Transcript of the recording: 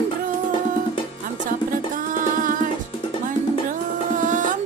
मन्रो आमचा प्रकाश, मनरो.